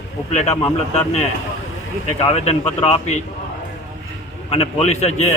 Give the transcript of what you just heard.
ઉપલેટા મામલતદારને એક આવેદનપત્ર આપી અને પોલીસે જે